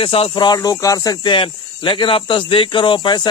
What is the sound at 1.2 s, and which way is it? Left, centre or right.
Speech, left.